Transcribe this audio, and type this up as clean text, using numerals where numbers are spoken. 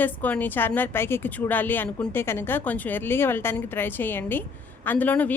చేసుకొని చార్మినార్ పైకి ఎక్కి చూడాలి అనుకుంటే కనుక కొంచెం ఎర్లీగా వెళ్ళటానికి ట్రై చేయండి. అందులోనూ.